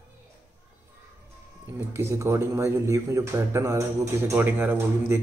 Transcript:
किस अकॉर्डिंग हमारी जो लीफ में जो पैटर्न आ रहा है वो किस अकॉर्डिंग आ रहा है वो भी हम देख।